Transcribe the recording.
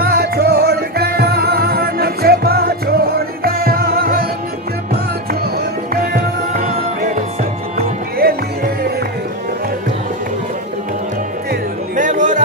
छोड़ गया, नक्शा छोड़ गया, नक्शा छोड़ गया मेरे सजदों के लिए। मैं वो।